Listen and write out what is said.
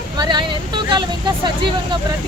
మరి ఆయన ఎంతో కాలం ఇంకా సజీవంగా బ్రతికి.